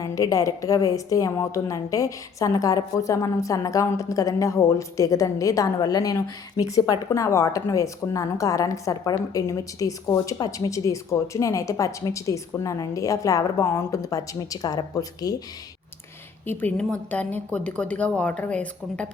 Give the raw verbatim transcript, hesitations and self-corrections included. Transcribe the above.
అండి. డైరెక్ట్గా వేస్తే ఏమవుతుందంటే సన్న కారపూస మనం సన్నగా ఉంటుంది కదండి, ఆ హోల్స్ దిగదండి. దానివల్ల నేను మిక్సీ పట్టుకుని ఆ వాటర్ని వేసుకున్నాను. కారానికి సరిపడా ఎండుమిర్చి తీసుకోవచ్చు, పచ్చిమిర్చి తీసుకోవచ్చు. నేనైతే పచ్చిమిర్చి తీసుకున్నానండి. ఆ ఫ్లేవర్ బాగుంటుంది పచ్చిమిర్చి కారపూసకి. ఈ పిండి మొత్తాన్ని కొద్ది కొద్దిగా వాటర్ వేసుకుంటా.